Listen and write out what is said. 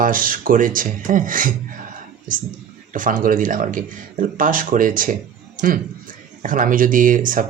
পাশ করেছে, হ্যাঁ, একটা ফান করে দিলাম আর কি, তাহলে পাশ করেছে। এখন আমি যদি।